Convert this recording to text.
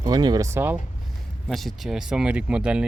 Універсал. Значить, сьомий рік модельний.